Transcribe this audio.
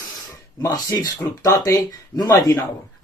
Masiv sculptate numai din aur.